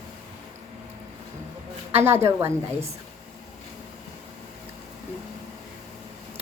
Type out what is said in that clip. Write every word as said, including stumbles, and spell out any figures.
Another one, guys.